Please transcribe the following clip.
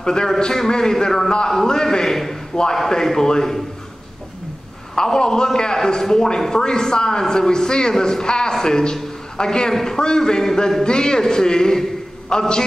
But there are too many that are not living like they believe. I want to look at this morning three signs that we see in this passage, again proving the deity of Jesus.